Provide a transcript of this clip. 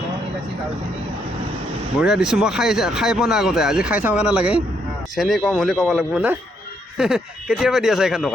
বঢ়িয়া দিছোঁ। মই খাই পোৱা নাই আগতে, আজি খাই চাওঁ কেনে লাগে। চেনি কম হ'লে ক'ব লাগিব না। কেতিয়াবা দি আছে এইখন দোকান?